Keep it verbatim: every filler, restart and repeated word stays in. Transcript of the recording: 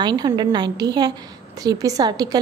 Nine hundred ninety है, three piece article.